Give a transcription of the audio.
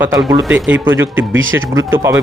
হাসপাতালগুলোতে এই প্রযুক্তি বিশেষ গুরুত্ব পাবে।